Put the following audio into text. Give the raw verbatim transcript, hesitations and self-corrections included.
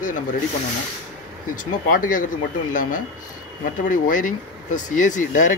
நம்ம ரெடி பண்ணணும். இது சும்மா பாட்டு கேட்குறதுக்கு மட்டும் இல்லாமல் மற்றபடி wiring plus AC direct.